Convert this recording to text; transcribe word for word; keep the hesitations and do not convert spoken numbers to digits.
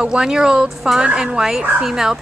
A one-year-old fawn and white female.